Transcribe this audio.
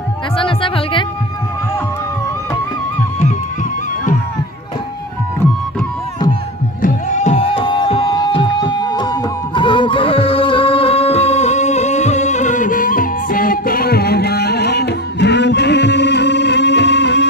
নাচা নাচা ভালকে।